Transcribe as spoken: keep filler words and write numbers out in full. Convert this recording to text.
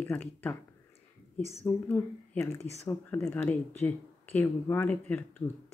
Legalità. Nessuno è al di sopra della legge, che è uguale per tutti.